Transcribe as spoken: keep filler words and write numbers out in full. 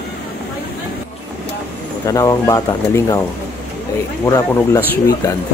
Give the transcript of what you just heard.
O tanawang bata nalingaw. Eh, mura kunog laswitan.